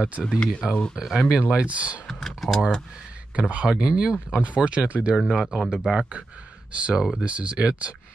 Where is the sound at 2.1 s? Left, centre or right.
Centre.